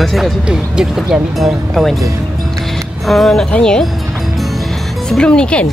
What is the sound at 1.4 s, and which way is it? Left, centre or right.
Speech, centre.